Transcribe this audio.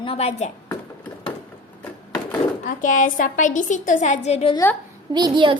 No budget. Okey, sampai di situ saja dulu video.